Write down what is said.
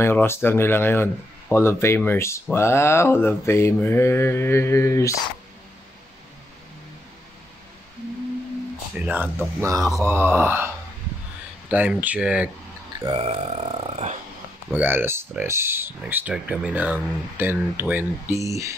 Yung roster nila ngayon. Hall of Famers. Wow, Hall of Famers. Inaantok na ako. Time check. Mag alas 3. Nag-start kami ng 10:20.